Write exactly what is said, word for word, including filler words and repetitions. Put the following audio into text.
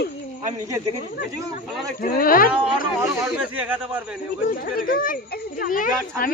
আমি নিজে দেখেছি। বেশি এগাতে পারবেন। আমি।